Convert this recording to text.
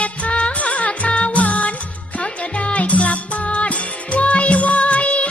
ค้าตาหวาน เขาจะได้กลับบ้านไวๆ